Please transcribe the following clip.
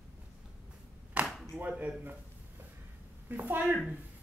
What, Edna? He fired me.